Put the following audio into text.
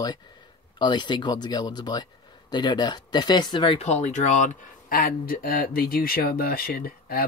Or they think one's a girl, one's a boy. They don't know. Their faces are very poorly drawn, and they do show emotion.